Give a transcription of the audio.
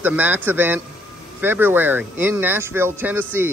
The Maxxevent, February in Nashville, Tennessee.